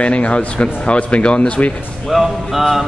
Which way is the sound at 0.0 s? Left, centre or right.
Left.